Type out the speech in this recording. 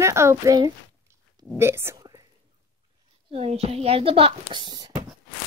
I'm gonna open this one. So let me show you guys the box.